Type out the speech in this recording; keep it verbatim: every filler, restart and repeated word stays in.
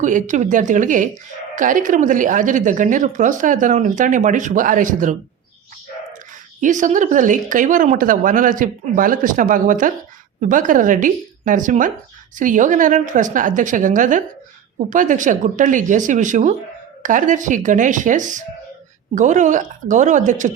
ಹೆಚ್ಚು ವಿದ್ಯಾರ್ಥಿಗಳಿಗೆ ಕಾರ್ಯಕ್ರಮದಲ್ಲಿ ಹಾಜರಿದ್ದ ಗಣ್ಯರು ಪ್ರೋತ್ಸಾಹ ಧನವನ್ನು ವಿತರಣೆ ಮಾಡಿ ಶುಭ ಹಾರೈಸಿದರು. ಈ ಸಂದರ್ಭದಲ್ಲಿ ಕೈವಾರ ಮಠದ ವನರಾಶಿ ಬಾಲಕೃಷ್ಣ ಭಾಗವತರ್, ವಿಭಾಕರ ರೆಡ್ಡಿ, ನರಸಿಂಹನ್, ಶ್ರೀ ಯೋಗನಾರಾಯಣ ಟ್ರಸ್ಟ್ನ ಅಧ್ಯಕ್ಷ ಗಂಗಾಧರ್, ಉಪಾಧ್ಯಕ್ಷ Guttahalli J C B Shivu, ಕಾರ್ಯದರ್ಶಿ ಗಣೇಶ್ ಎಸ್, ಗೌರವ ಗೌರವ ಅಧ್ಯಕ್ಷ.